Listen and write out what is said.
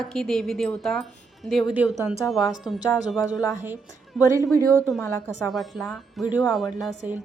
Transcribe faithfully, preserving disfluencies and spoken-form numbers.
की देवी देवता देवी देवतांचा वास तुमच्या आजूबाजूला आहे. वरील व्हिडिओ तुम्हाला कसा वाटला? व्हिडिओ आवडला असेल.